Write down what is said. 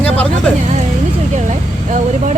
ഞാൻ പറഞ്ഞത്. ഇനി ചോദിക്കാനുള്ളത്, ഒരുപാട്.